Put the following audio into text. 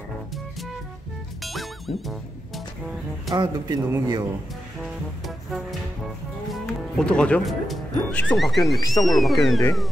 응? 아, 눈빛 너무 귀여워. 어떡하죠? 식성 바뀌었는데, 비싼 걸로 바뀌었는데.